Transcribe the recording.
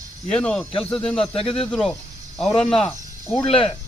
ಏನು ಕೆಲಸದಿಂದ ತೆಗೆದಿದ್ರು ಅವರನ್ನು ಕೂಡಲೇ.